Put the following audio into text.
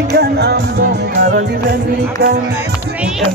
ᱠᱟᱱ, ᱟᱢ ᱫᱚᱢ ᱜᱷᱟᱨᱚᱸᱡᱽ ᱨᱟᱹᱱᱤ ᱠᱟᱱ᱾